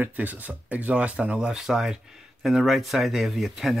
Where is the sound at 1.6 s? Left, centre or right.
Centre.